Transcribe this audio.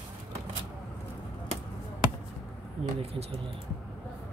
ये देखें चल रहा है।